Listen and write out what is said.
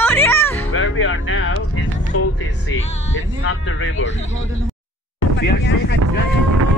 Where we are now is salty sea. It's not the river. We are sailing just.